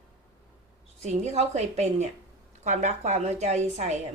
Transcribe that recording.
สิ่งที่เขาเคยเป็นเนี่ย ความรักความเอาใจใส่